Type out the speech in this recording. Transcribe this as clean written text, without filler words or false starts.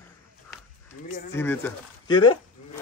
चिनेछ के रे?